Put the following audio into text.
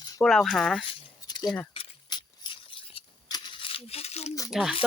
พวกเราหา เนี่ยค่ะ ค่ะ.